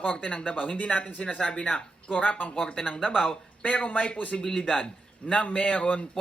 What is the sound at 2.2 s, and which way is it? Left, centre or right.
Speech, left.